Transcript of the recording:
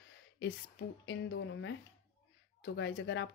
इन दोनों में। तो गाइस अगर आप।